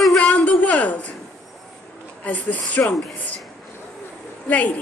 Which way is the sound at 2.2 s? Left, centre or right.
Left.